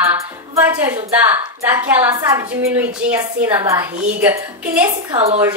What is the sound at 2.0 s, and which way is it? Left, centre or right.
A woman's voice, centre.